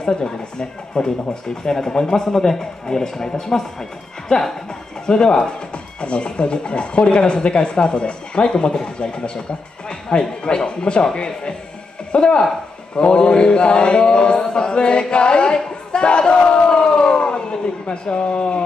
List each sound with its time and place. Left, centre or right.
0.0 s speech: left
5.0 s speech: left
16.2 s a sound: left